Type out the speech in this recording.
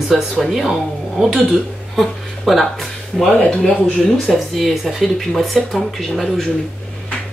Ça soigné en 2-2. Voilà. Moi, la douleur au genou, ça fait depuis le mois de septembre que j'ai mal au genou.